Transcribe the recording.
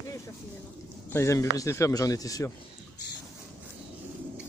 Ils aiment bien laisser faire, mais j'en étais sûr.